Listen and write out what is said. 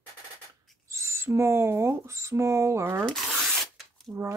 Small, smaller, right?